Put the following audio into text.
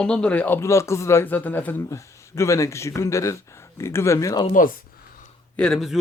Ondan dolayı Abdullah Kızılay zaten efendim güvenen kişi gönderir, güvenmeyen almaz. Yerimiz.